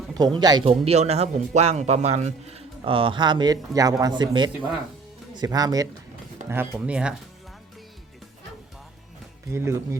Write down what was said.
โถงใหญ่โถงเดียวนะครับ ผมกว้างประมาณ5 เมตร ยาวประมาณ 10 เมตร 15 15 เมตรนะครับ ผมนี่ฮะ มีหลืบมี